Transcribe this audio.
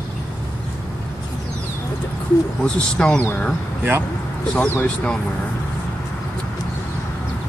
Cool. Well, this is stoneware. Yeah. Salt glazed stoneware.